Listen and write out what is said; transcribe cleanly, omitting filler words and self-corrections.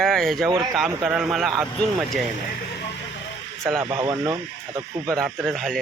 ह्याच्यावर काम करायला मला अजून मजा येणार. चला भावांनो, आता खूप रात्र झाले.